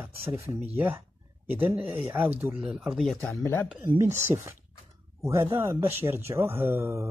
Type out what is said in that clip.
تصريف المياه. إذن يعاودوا الأرضية تاع الملعب من الصفر، وهذا باش يرجعوه.